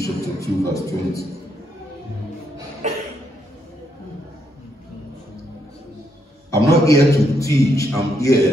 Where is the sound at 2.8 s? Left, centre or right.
Right.